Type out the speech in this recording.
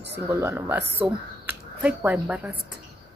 Single one of us. So hufai kuwa embarrassed.